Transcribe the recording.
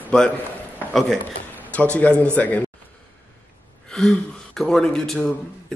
But okay, talk to you guys in a second. Good morning, YouTube.